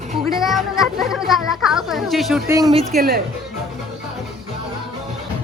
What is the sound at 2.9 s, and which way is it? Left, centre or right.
Speech, right.